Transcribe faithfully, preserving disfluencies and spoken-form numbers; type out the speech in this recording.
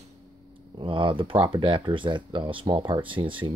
Uh, the prop adapters that uh, Small Part C N C.